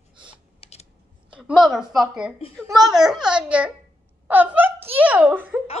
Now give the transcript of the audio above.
Motherfucker. Motherfucker. Oh, fuck you.